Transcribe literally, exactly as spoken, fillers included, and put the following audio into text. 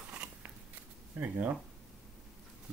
There you go.